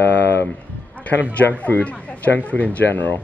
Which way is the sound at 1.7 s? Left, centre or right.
Left.